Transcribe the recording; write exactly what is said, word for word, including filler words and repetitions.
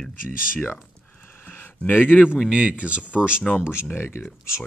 G C F. Negative we need because the first number's negative. So